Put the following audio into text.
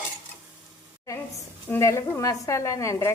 Friends, இந்த அளவு மசாலா நன்றாக.